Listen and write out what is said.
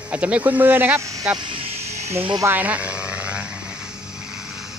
อาจจะไม่คุ้นมือนะครับกับ1โมบายนะฮะ